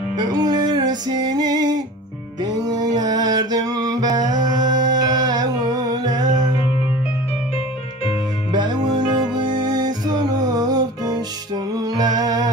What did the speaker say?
Öňler seni deňeýärdim bägüle, Bägüle buýsanyp düşdüm.